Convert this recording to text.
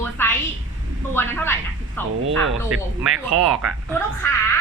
ไซส์ตัวนั้นเท่าไหร่นะ12 โอ้ 13โล 10แม่คอกอ่ะ ตัวเท่าขา